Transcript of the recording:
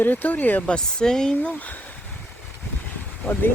Територія басейну. Один.